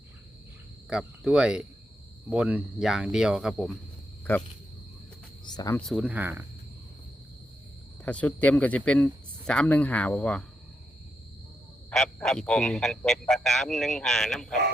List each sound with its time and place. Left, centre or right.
0.9 s speech: centre
5.5 s speech: centre
5.8 s speech: centre
8.0 s speech: centre
11.9 s speech: centre